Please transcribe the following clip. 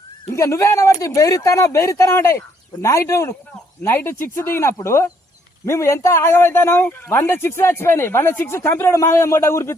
ఇంకా నువ్వేనా పడితే బెదిరిస్తానా బెదిరిస్తానా అంటే నైట్ 6 దిగినప్పుడు మేము ఎంత ఆగమైతాను. 100 చిక్స్ చచ్చిపోయినాయి. 100 చిక్స్ కంప్లీట్ మా మీద మూట.